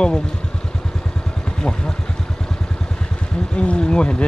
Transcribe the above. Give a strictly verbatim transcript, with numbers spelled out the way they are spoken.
Anh ngồi hẳn.